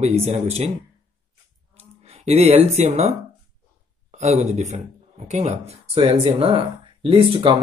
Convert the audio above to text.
ஈஸியான கொஸ்டின். இது எல்சிஎம்னா அது கொஞ்சம் டிஃப்ரெண்ட். ஓகேங்களா? So எல்சிஎம்னா least common.